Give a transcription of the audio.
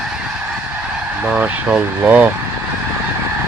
Mashalloh.